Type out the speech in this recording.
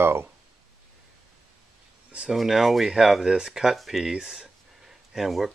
So now we have this cut piece, and we're